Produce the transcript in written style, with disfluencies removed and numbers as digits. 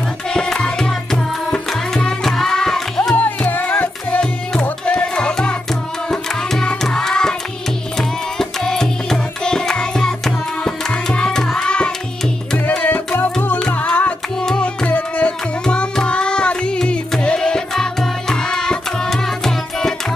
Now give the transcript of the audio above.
ऐसे ही होते ढोला। मेरे बबूला को दे दे तुम मारी, मेरे बबूला को दे दे।